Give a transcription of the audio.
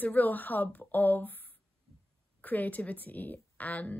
It's a real hub of creativity and